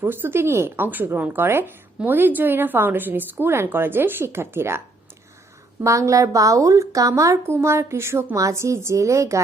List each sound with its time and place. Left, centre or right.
0.0 s a woman's voice: right
5.8 s a woman's voice: right